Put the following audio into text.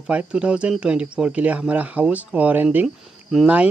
5 2024 के लिए हमारा हाउस और एंडिंग 9।